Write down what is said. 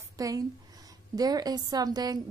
Pain. There is something.